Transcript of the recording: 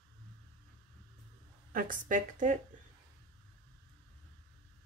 Expected.